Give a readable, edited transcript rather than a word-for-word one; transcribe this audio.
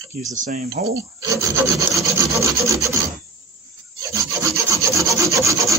Use the same hole.